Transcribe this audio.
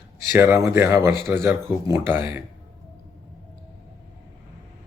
शहरामध्ये हा भ्रष्टाचार खूप मोठा आहे.